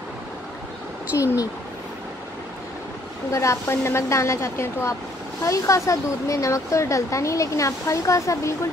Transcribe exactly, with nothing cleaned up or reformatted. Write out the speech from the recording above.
चीनी। अगर आप नमक डालना चाहते हैं तो आप हल्का सा दूध में, नमक तो डलता नहीं, लेकिन आप हल्का सा बिल्कुल।